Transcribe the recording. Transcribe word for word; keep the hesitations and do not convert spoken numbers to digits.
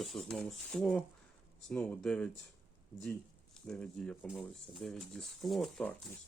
Ось знову скло, знову дев'ять D, дев'ять D, я помилився, дев'ять D скло. Так, ми.